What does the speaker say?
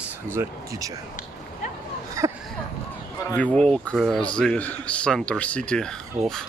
The teacher. We walk the center city of